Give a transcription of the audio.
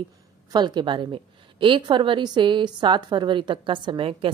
फल के बारे में। 1 फरवरी से 7 फरवरी तक का समय कैसा।